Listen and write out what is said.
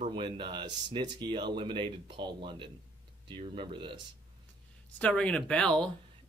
When Snitsky eliminated Paul London? Do you remember this? It's not ringing a bell.